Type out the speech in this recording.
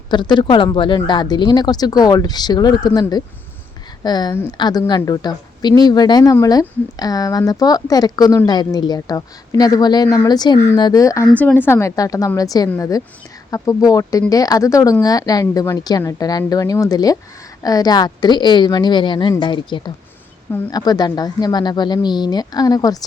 ഇപ്പുറത്തൊരു കുളം പോലെ ഉണ്ട്, അതിലിങ്ങനെ കുറച്ച് ഗോൾഡ് ഫിഷുകൾ എടുക്കുന്നുണ്ട്. അതും കണ്ടു കേട്ടോ. പിന്നെ ഇവിടെ നമ്മൾ വന്നപ്പോൾ തിരക്കൊന്നും ഉണ്ടായിരുന്നില്ല കേട്ടോ. പിന്നെ അതുപോലെ നമ്മൾ ചെന്നത് 5 മണി സമയത്താട്ടോ നമ്മൾ ചെന്നത്. അപ്പോൾ ബോട്ടിന്റെ അത് തുടങ്ങുക 2 മണിക്കാണ് കേട്ടോ. 2 മണി മുതൽ രാത്രി 7 മണി വരെയാണ് ഉണ്ടായിരിക്കുക കേട്ടോ. അപ്പോൾ ഇതുണ്ടോ ഞാൻ പറഞ്ഞ പോലെ മീൻ അങ്ങനെ കുറച്ച്.